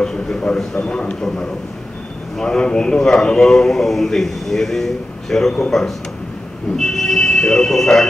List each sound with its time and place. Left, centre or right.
0.0 s a man's voice: centre